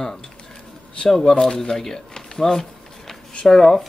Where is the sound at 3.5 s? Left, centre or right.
Centre.